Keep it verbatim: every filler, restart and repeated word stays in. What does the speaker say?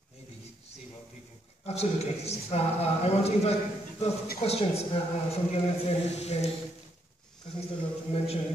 Maybe see what people... Absolutely. Uh, uh, I want to invite both questions uh, uh, from the audience and, and as Mister Lodge mentioned,